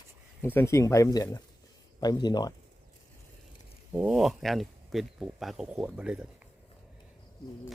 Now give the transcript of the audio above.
มูซังคิงใบมันเสียนะ ใบมันสิน้อย โอ้ แถวนี้เป็นปลูกป่าข้าวโพดบ่เลยตอนนี้